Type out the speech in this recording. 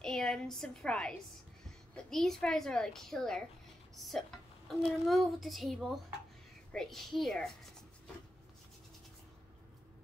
And some fries. But these fries are like killer. So I'm gonna move the table right here.